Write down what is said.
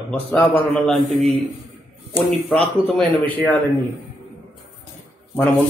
వస్త్రాభరణం లాంటివి కొన్ని ప్రాకృతమైన విషయాలని మన ముందు.